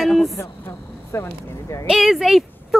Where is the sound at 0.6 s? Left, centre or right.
Left.